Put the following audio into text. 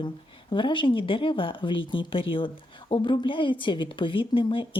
Вражені дерева в літній період обробляються відповідними.